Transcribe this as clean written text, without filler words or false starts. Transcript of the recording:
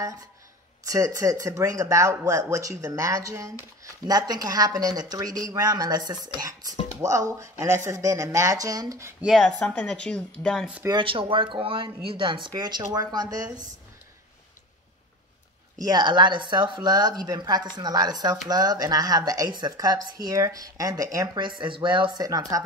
To bring about what you've imagined. Nothing can happen in the 3D realm unless it's, whoa, unless it's been imagined. Yeah, something that you've done spiritual work on. You've done spiritual work on this. Yeah, a lot of self-love. You've been practicing a lot of self-love. And I have the Ace of Cups here and the Empress as well sitting on top